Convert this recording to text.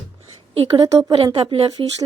इकडं तोपर्यंत आपल्या फिश.